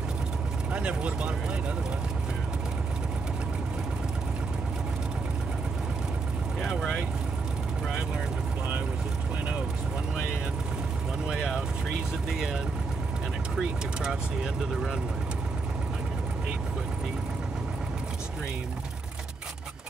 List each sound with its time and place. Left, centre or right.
0.7 s speech: centre
11.2 s vehicle: centre
13.6 s speech: centre